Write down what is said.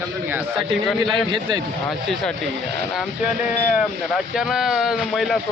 साठी नेहमी लाईव्ह घेत जाय तू. फाशीसाठी आणि आमच्यावाले राज्यानं महिला.